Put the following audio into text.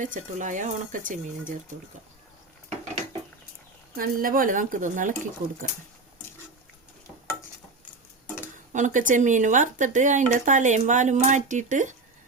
വെച്ചിട്ടുള്ള ഉണക്കച്ചെമ്മീനും ചേർത്ത് കൊടുക്കാം. നല്ലപോലെ നമുക്കിതൊന്ന് ഇളക്കി കൊടുക്കാം. ഉണക്കച്ചെമ്മീൻ വറുത്തിട്ട് അതിന്റെ തലയും വാലും മാറ്റിയിട്ട്